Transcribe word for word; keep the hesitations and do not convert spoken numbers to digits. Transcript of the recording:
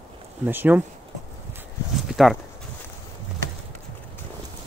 Начнем с петард.